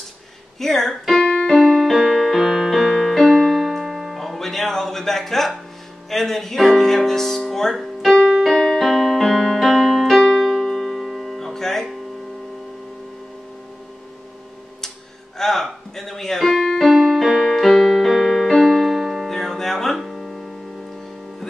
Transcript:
Here, all the way down, all the way back up. And then here we have this chord. Okay. And then we have there on that one. And